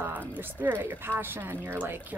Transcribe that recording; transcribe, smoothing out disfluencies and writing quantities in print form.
Your spirit, your passion, your